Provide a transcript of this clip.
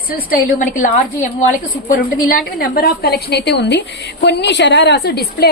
Style మనకి large ఎం వాళ్ళకి super ఉంటుంది. ఇలాంటివి number of collection అయితే ఉంది. కొన్ని షరారాస్ డిస్ప్లే.